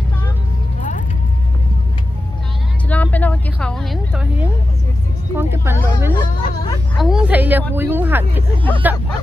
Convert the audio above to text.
Chilang pen a kikhau hin, to hin. Kong kipan lou hin. Ahung thei le hui hung hat kit da.